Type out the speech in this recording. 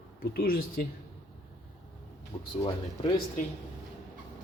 Потужності, буксувальний пристрій.